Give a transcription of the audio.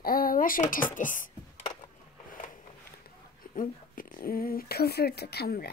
Where should I test this? Cover the camera.